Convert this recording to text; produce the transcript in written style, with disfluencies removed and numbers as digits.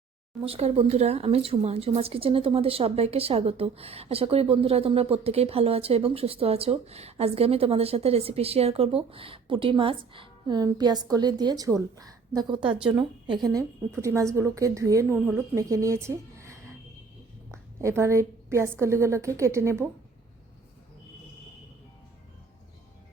নমস্কার বন্ধুরা, আমি ঝুমা, ঝুমাস কিচেনে তোমাদের সবাইকে স্বাগত। আশা করি বন্ধুরা তোমরা প্রত্যেকেই ভালো আছো এবং সুস্থ আছো। আজকে আমি তোমাদের সাথে রেসিপি শেয়ার করব পুঁটি মাছ পেঁয়াজ কলি দিয়ে ঝোল। দেখো, তার জন্য এখানে পুঁটি মাছগুলোকে ধুয়ে নুন হলুদ মেখে নিয়েছি। এবার এই পেঁয়াজ কলিগুলোকে কেটে নেব।